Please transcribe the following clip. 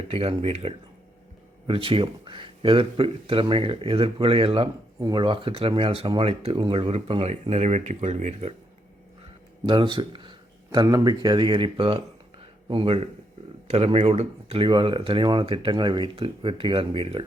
வெற்றி காண்பீர்கள். விருச்சிகம், எதிர்ப்புகளை எல்லாம் உங்கள் வாக்கு திறமையால் சமாளித்து உங்கள் விருப்பங்களை நிறைவேற்றிக் கொள்வீர்கள். தனுசு, தன்னம்பிக்கை அதிகரிப்பதால் உங்கள் திறமையோடு தெளிவான திட்டங்களை வைத்து வெற்றி காண்பீர்கள்.